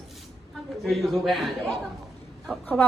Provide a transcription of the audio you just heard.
ຊື່ຢູทูบให้อาจะบอก เขาว่า